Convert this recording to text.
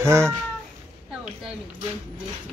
Huh? How time is going to get.